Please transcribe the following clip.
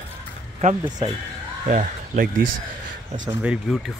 Come this side. Yeah, like this. Some very beautiful.